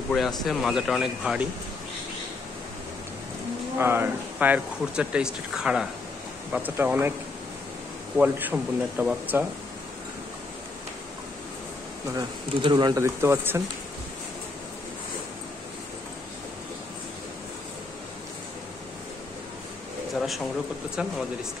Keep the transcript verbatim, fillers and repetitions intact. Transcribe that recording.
উপরে আছে, মাজাটা অনেক ভারী, আর পায়ের খুরচারটা স্ট্রেট খাড়া। বাচ্চাটা অনেক কোয়ালিটি সম্পূর্ণ একটা বাচ্চা। আপনারা দুধের উলানটা দেখতে পাচ্ছেন। যারা সংগ্রহ করতে চান আমাদের।